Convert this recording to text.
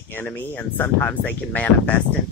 enemy, and sometimes they can manifest in